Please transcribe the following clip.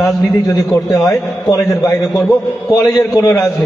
রাজনীতি যদি করতে হয় কলেজের বাইরে করব, কলেজের কোনো রাজনীতি।